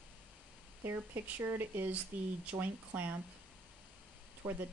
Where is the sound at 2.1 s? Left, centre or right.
Right.